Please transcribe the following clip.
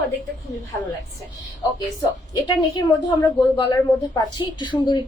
দেখতে খুবই ভালো লাগছে। ওকে, সো এটা নেকের মধ্যে আমরা গোল গলার মধ্যে পাচ্ছি, একটু সুন্দর।